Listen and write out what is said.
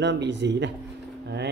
Nó bị dí này. Đấy.